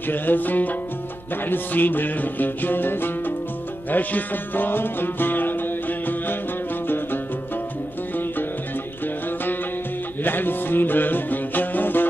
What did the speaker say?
الحجازي لعل الزين الحجازي ماشي صبار قلبي لعل الزين الحجازي.